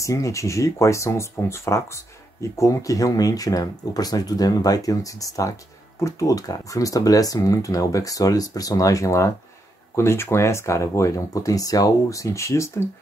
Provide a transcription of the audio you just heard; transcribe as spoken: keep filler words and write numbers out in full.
Sim atingir, quais são os pontos fracos e como que realmente, né, o personagem do Dan vai tendo esse destaque por todo, cara. O filme estabelece muito, né, o backstory desse personagem lá. Quando a gente conhece, cara, pô, ele é um potencial cientista.